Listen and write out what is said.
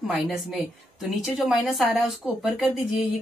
Minus में, तो नीचे जो माइनस आ रहा है उसको ऊपर कर दीजिए। ये।